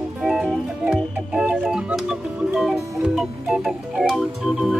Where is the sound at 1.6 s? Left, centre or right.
Centre.